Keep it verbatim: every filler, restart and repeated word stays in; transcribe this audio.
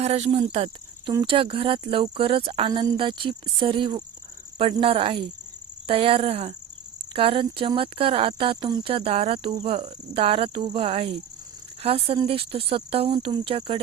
महाराज म्हणतात, तुमच्या घरात लवकरच आनंदाची सरी पडणार आहे. तयार रहा, कारण चमत्कार आता तुमच्या दारात उभा दारात उभा आहे. हा संदेश तो स्वतःहून तुमच्याकडे.